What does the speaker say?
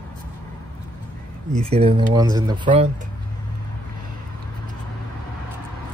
Easier than the ones in the front.